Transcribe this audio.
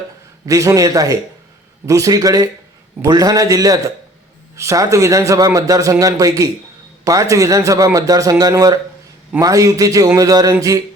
दिसून येत आहे. दुसरीकडे बुलढाणा जिल्ह्यात 7 विधानसभा मतदारसंघांपैकी 5 विधानसभा मतदारसंघांवर महायुतीचे उमेदवारांची.